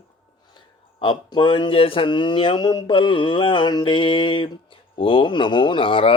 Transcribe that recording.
அப்பாஞ்ச சன்யமும் பல்லாண்டே. ஓம் நமோ Narayana.